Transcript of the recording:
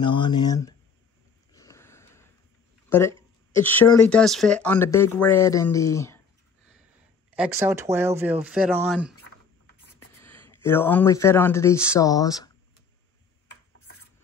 On in. But it surely does fit on the Big Red and the XL12. It'll fit on. It'll only fit onto these saws.